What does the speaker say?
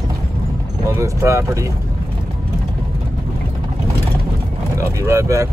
on this property. And I'll be right back.